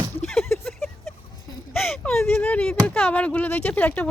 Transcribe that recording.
ইঁদুর ইঁদুর খাবারগুলো দেখছে, ফের একটা।